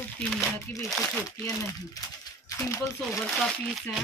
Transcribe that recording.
होती नहीं है कि भाई कुछ होती है नहीं, सिंपल सोबर सा पीस है।